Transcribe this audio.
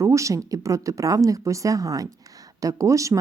Порушень і протиправних посягань. Також.